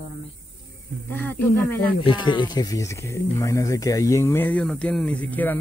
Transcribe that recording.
Es que fíjese que, imagínense que ahí en medio no tiene ni siquiera.